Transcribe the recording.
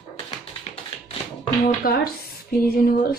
More cards please universe.